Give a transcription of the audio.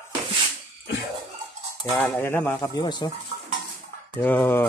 Yan, ayan na mga ka-viewers, oh. Yun.